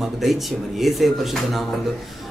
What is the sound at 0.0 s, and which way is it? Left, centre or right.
A man's voice, centre.